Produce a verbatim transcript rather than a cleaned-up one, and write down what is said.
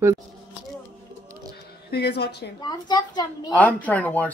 Are you guys watching? I'm trying to watch.